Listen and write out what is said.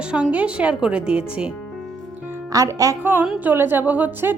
সঙ্গে শেয়ার করে দিয়েছি। আর এখন চলে যাব হচ্ছে।